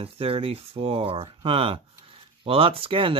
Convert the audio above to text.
34. Huh. Well, that scan.